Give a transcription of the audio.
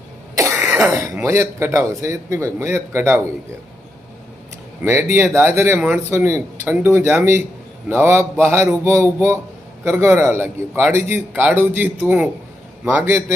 મયત કઢાવો સૈયદની ભાઈ, મયત કઢાવો કે. મેડીએ દાદરે માણસોની ઠંડુ જામી. નવાબ બહાર ઊભો ઊભો કરગરવા લાગ્યો, કાળુજી, કાળુજી, તું માગે તે.